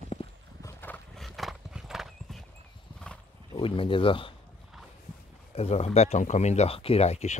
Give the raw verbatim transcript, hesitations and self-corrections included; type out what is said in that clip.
Úgy megy ez a, ez a betonka, mint a király kis.